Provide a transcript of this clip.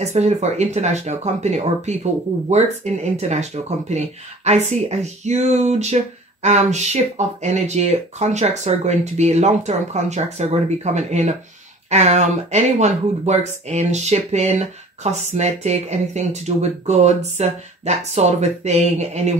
Especially for international company or people who works in international company. I see a huge shift of energy. Contracts are going to be, long-term contracts are going to be coming in. Anyone who works in shipping, cosmetic, anything to do with goods, that sort of a thing.